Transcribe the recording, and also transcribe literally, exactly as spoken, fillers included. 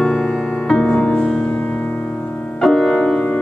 (no speech)